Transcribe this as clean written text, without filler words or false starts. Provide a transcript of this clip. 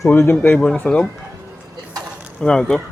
Solid yung flavor niya sa loob. Ano ito?